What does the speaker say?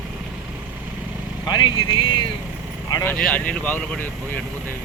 కానీ ఇది నీళ్ళు బాగులు పడి పోయి ఎండుకుంది.